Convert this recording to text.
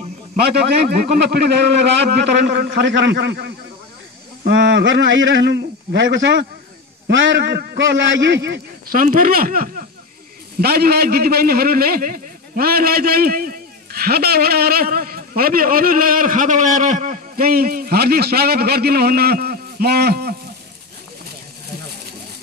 चाहिँ भूकम्प पीडितहरूलाई राहत वितरण कार्यक्रम गर्न आइरहनु भएको छ। उहाँहरूको लागि सम्पूर्ण दाजुभाइ दिदीबहिनीहरूले उहाँहरूलाई चाहिँ खाता ओढाएर अबिर लगाएर खाता ओढाएर चाहिँ हार्दिक स्वागत गरिदिनु हुन म।